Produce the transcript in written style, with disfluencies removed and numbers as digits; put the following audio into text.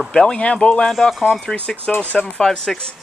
BellinghamBoatland.com, 360-756.